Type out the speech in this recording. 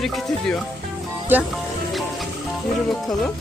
Hareket ediyor. Gel. Yürü bakalım.